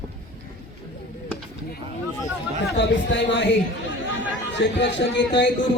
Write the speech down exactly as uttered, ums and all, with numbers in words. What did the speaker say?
फटका miss time आहे. क्षेत्ररक्षक येत आहे दूर.